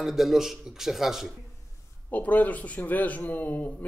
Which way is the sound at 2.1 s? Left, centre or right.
Left.